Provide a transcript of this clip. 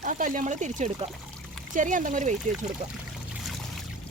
ആ കല്ല് നമ്മൾ തിരിച്ചെടുക്കാം. ചെറിയ എന്തെങ്കിലും ഒരു വെയിറ്റ് വെച്ച് കൊടുക്കാം.